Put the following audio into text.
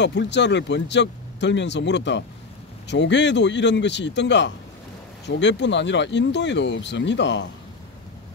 불자를 번쩍 들면서 물었다. 조계에도 이런 것이 있던가? 조계뿐 아니라 인도에도 없습니다.